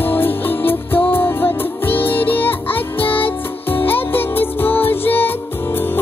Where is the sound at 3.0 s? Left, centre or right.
Left.